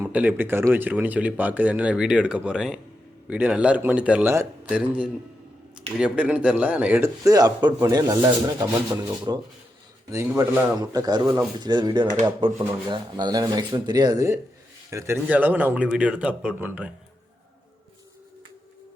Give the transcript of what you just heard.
முட்டையில் எப்படி கரு வச்சிருக்கோன்னு சொல்லி பார்க்குறது நான் வீடியோ எடுக்க போகிறேன். வீடியோ நல்லா இருக்குமான்னு தெரில, தெரிஞ்சு வீடியோ எப்படி இருக்குன்னு தெரில. நான் எடுத்து அப்லோட் பண்ணி நல்லா இருந்தால் கமெண்ட் பண்ணுங்கள் ப்ரோ. இந்த இன்குபேட்டர்லாம் முட்டை கருவெல்லாம் பிடிச்சிட்டு வீடியோ நிறைய அப்லோட் பண்ணுவாங்க. ஆனால் அதெல்லாம் எனக்கு மேக்ஸிமம் தெரியாது. எனக்கு தெரிஞ்ச அளவு நான் உங்களுக்கு வீடியோ எடுத்து அப்லோட் பண்ணுறேன்.